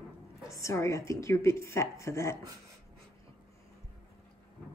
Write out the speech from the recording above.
Sorry, I think you're a bit fat for that.